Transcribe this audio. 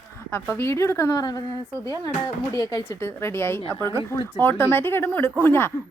അപ്പോൾ വീഡിയോ എടുക്കാന്ന് പറഞ്ഞപ്പോൾ ഞാൻ ശ്രുതി അങ്ങടെ മുടിയൊക്കെ കഴിച്ചിട്ട് റെഡിയായി. അപ്പോഴേക്കും ഓട്ടോമാറ്റിക്കായിട്ട് മുടി കുഞ്ഞാ.